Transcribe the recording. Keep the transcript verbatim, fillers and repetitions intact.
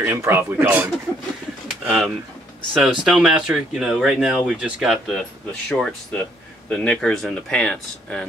Improv, we call him. Um, so Stonemaster, you know, right now we've just got the, the shorts, the, the knickers, and the pants. And